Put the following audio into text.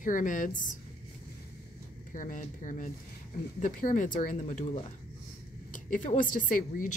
Pyramids, pyramid, pyramid. The pyramids are in the medulla. If it was to say